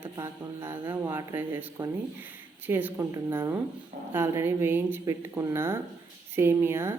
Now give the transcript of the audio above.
పాకంలాగా water వేసుకొని చేసుకుంటున్నాను. Already వేయించి పెట్టుకున్న సేమియా.